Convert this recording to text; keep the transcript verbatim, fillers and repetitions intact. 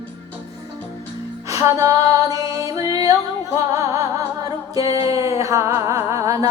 하나님을 영화롭게 하나.